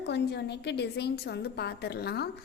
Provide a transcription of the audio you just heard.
கொஞ்சம் neck designs வந்து பார்த்துடலாம்.